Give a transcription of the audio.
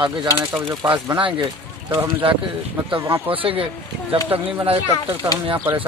आगे जाने का जो पास बनाएंगे तो हम जाके मतलब वहाँ पहुँचेंगे। जब तक नहीं बनाए तब तक तो हम यहाँ परेशान।